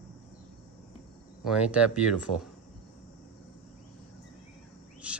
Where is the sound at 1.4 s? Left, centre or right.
Centre.